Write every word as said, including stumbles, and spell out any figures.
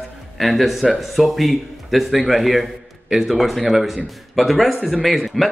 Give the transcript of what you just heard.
And this uh, soapy, this thing right here is the worst thing I've ever seen. But the rest is amazing.